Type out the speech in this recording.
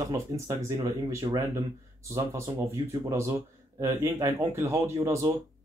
Sachen auf Insta gesehen oder irgendwelche random Zusammenfassungen auf YouTube oder so. Irgendein Onkel Howdy oder so.